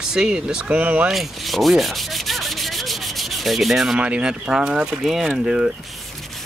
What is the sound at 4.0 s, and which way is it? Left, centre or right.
Speech, centre.